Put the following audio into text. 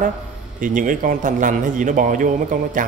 Đó thì những cái con thằn lằn hay gì nó bò vô mấy con nó chà.